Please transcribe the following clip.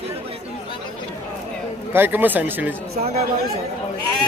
काय किंमत सांगितली शेळीची? सांगा 22,000.